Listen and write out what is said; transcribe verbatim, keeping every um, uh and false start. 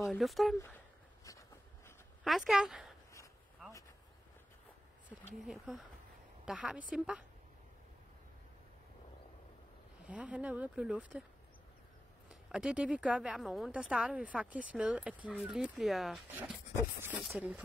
Og lufter dem. Hej skat. Så der lige her på. Der har vi Simba. Ja, han er ude at blive luftet. Og det er det, vi gør hver morgen. Der starter vi faktisk med, at de lige bliver. Åh, skal vi sætte den på.